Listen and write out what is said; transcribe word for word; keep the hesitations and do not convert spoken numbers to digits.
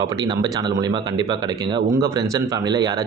Property நம்ம channel மூலிமா கண்டிப்பாக கிடைக்குங்க. உங்கள் ஃப்ரெண்ட்ஸ் அண்ட் ஃபேமிலியில் யாராச்சும்.